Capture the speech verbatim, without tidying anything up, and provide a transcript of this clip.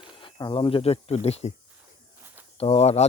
ভাবলাম যেটা একটু দেখি। তো রাজ।